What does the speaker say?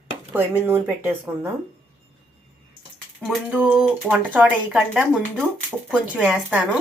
పొయ్యి మీద నూనె పెట్టేసుకుందాం. ముందు వంట సోడా వేయకుండా ముందు కొంచెం వేస్తాను.